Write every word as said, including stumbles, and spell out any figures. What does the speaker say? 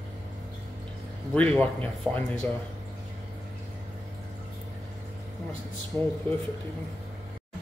I'm really liking how fine these are. Nice and small, perfect even.